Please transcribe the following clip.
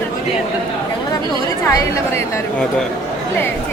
ഞങ്ങൾ തമ്മിൽ ഒരു ചായയില്ല പറയാം എല്ലാവരും. അതെ. അല്ലേ?